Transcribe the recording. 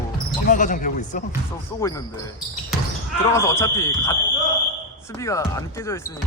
심화 과정 배우고 있어? 쏘고 있는데 들어가서 어차피 수비가 안 깨져 있으니까.